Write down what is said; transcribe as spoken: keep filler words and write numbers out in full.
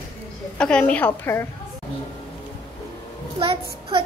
Okay, let me help her. Let's put